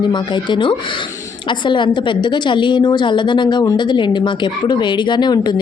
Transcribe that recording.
మాకైతేను. అసలు అంత పెద్దగా చలిను చల్లదనంగా ఉండదులేండి, మాకు ఎప్పుడు వేడిగానే ఉంటుంది.